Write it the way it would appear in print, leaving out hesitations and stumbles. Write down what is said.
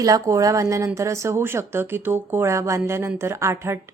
तिला कोहळा बांधल्यानंतर असं होऊ शकतं की तो कोहळा बांधल्यानंतर 8-8.